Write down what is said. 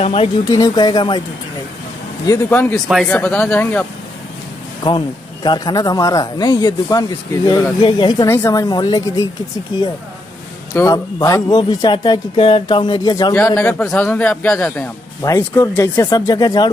हमारी ड्यूटी नहीं कहेगा, हमारी ड्यूटी नहीं। ये दुकान किसकी है, क्या बताना चाहेंगे आप? कौन कारखाना तो हमारा है। नहीं, ये दुकान किसकी है? ये यही तो नहीं समझ, मोहल्ले की दी किसी की है। तो अब भाई वो भी चाहता है कि क्या टाउन एरिया झाड़ू क्या नगर प्रशासन से आप क्या चाहते हैं आप? भाई इसको जैसे सब जगह झाड़ू।